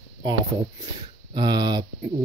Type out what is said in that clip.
Awful.